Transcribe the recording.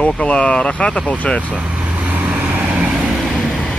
Около Рахата, получается.